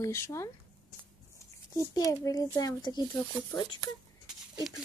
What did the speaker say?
Вышло. Теперь вырезаем вот такие два кусочка и